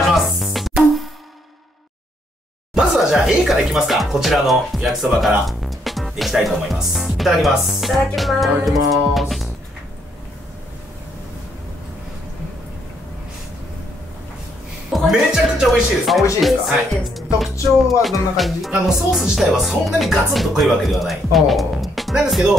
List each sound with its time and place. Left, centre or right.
0.1 s music: centre
2.7 s speech: centre
14.9 s a sound: centre
16.3 s speech: centre